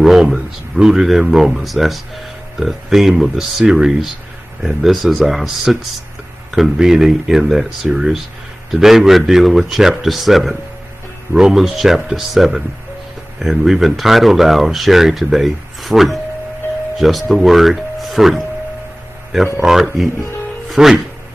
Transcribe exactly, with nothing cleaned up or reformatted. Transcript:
Romans, rooted in Romans. That's the theme of the series, and this is our sixth convening in that series. Today we're dealing with chapter seven, Romans chapter seven, and we've entitled our sharing today, Free. Just the word free. F R E E. Free.